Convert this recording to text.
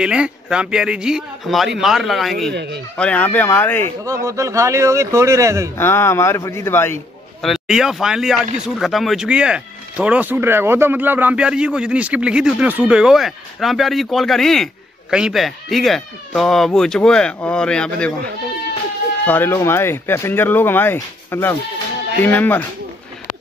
लें, राम प्यारी जी हमारी मार लगाएंगी। और यहाँ पे हमारे बोतल खाली होगी, थोड़ी रह गई। हाँ हमारे फरजीत भाई। भैया फाइनली आज की शूट खत्म हो चुकी है, थोड़ा शूट रह गया तो मतलब राम प्यारी जी को जितनी स्क्रिप्ट लिखी थी उतने शूट हो गए है। राम प्यारी जी कॉल करें कहीं पे, ठीक है, तो वो हो चुका है। और यहाँ पे देखो सारे लोग हमारे पैसेंजर लोग हमारे मतलब टीम मेंबर।